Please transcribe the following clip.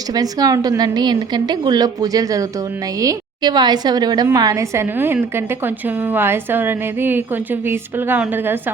డిస్టర్బెన్స్గా ఉంటుందండి, ఎందుకంటే గుళ్ళో పూజలు జరుగుతూ ఉన్నాయి. వాయిస్ ఓవర్ ఇవ్వడం మానేశాను, ఎందుకంటే కొంచెం వాయిస్ ఓవర్ అనేది కొంచెం పీస్ఫుల్గా ఉండదు కదా.